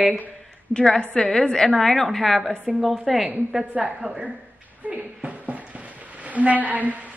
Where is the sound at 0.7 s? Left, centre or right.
Centre.